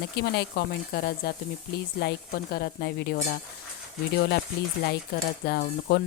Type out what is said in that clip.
नक्की मला एक कॉमेंट करत जा. तुम्ही प्लीज लाईक पण करत नाही व्हिडिओला. व्हिडिओला प्लीज लाईक करत जा. कोण.